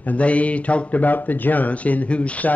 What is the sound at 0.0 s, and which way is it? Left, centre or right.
Speech, left.